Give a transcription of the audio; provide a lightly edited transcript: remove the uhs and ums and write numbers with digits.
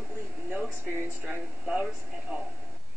No experience drying flowers at all.